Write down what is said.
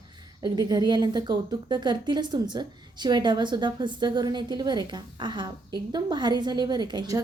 अगदी घरी आल्यानंतर कौतुक तर करतीलच तुमचं, शिवाय डबासुद्धा फस्त करून येतील बरे का. आहा, एकदम भारी झाले बरे का.